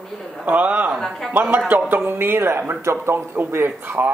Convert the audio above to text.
มันจบตรงนี้แหละมันจบตรงอุเบกขา